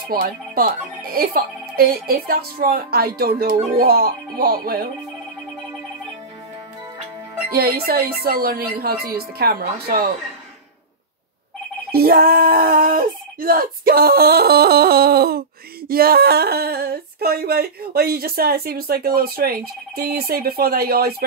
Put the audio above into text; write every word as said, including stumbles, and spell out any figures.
One, but if I, if that's wrong, I don't know what what will. Yeah, you said he's still learning how to use the camera, so. Yes! Let's go! Yes! Call what, what you just said seems like a little strange. Didn't you say before that you always bring